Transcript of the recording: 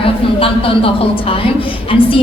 Of Nong Tangton the whole time and seeing.